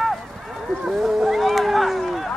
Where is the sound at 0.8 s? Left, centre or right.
Centre.